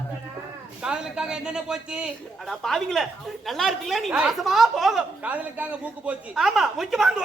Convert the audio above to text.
காதலுக்காக என்னென்ன போச்சு? அடா பாவிங்களே, நல்லா இருப்பீங்களா? நீ நாசமா போகும். காதலுக்காக மூக்கு போச்சு. ஆமா, முக்கியமா.